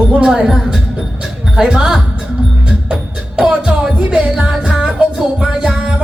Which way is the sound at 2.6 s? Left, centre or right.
Right.